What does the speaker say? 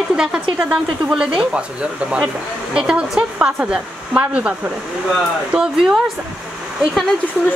একটু দেখাচ্ছি, এটার দামটা একটু বলে দেই। 5000। এটা হচ্ছে 5000 মার্বেল পাথরে। তো ভিউয়ার্স, এখানে যে সুন্দর।